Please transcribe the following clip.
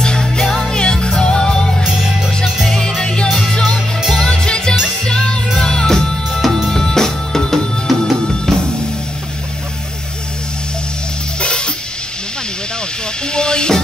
擦亮夜空，躲向你的眼中，我倔强笑容。能把你回答我说。我要。